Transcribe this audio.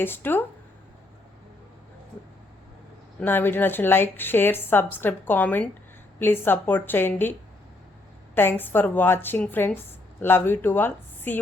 Taste. నా video నచ్చిన like, share, subscribe, comment, please support చేయండి. Thanks for watching, friends. Love you to all. See.